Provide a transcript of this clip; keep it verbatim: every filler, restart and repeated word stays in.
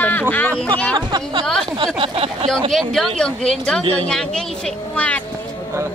Amin. Iya. Yo gendong, yo gendong, yo nyangking isih kuat.